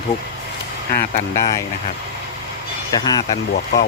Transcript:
ทุก 5 ตันได้นะครับ จะ 5 ตันบวกก็